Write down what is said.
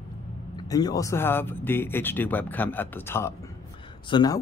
And you also have the HD webcam at the top. So now